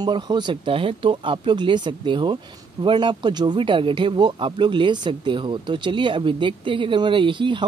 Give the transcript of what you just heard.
हो सकता है तो आप लोग ले सकते हो, वरना आपका जो भी टारगेट है वो आप लोग ले सकते हो। तो चलिए अभी देखते हैं कि अगर मेरा यही।